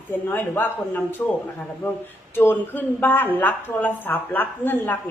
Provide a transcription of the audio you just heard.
เซียนน้อยหรือว่าคนนำโชคนะคะท่านผู้ชมโจรขึ้นบ้านลักโทรศัพท์ลักเงินลัก